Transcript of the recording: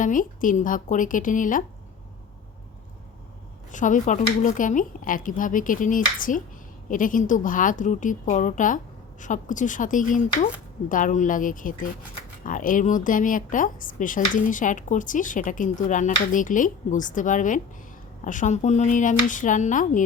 আমি তিন ভাগ করে কেটে নিলাম। সবই পটলগুলোকে আমি একইভাবে কেটে নিচ্ছি। এটা কিন্তু ভাত, রুটি, পরোটা সব কিছুর সাথেই কিন্তু দারুণ লাগে খেতে। আর এর মধ্যে আমি একটা স্পেশাল জিনিস অ্যাড করছি, সেটা কিন্তু রান্নাটা দেখলেই বুঝতে পারবেন। আর সম্পূর্ণ নিরামিষ রান্না।